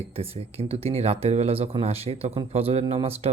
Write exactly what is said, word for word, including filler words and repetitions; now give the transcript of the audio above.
দেখতেছে। কিন্তু তিনি রাতের বেলা যখন আসে তখন ফজরের নামাজটা।